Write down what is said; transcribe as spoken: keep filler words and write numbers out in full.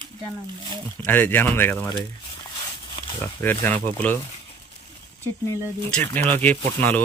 జనంది. అదే జనందే కదా మరి. వేరుశనగ పప్పులు. చట్నీలోది. చట్నీలోకి పుట్నాలు.